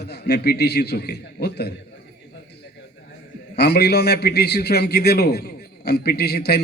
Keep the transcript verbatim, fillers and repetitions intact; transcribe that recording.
મેં પીટીસી છું કે ઉતર સાંભળી લો, મેં પીટીસી છું એમ કીધેલું અને પીટીસી થઈને.